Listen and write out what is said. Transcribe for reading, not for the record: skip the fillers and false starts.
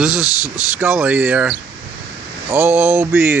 This is Scully there. OOB.